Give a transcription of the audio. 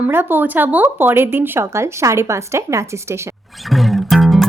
আমরা পৌঁছাবো পরের দিন সকাল 5:30টায় রাঁচি স্টেশন।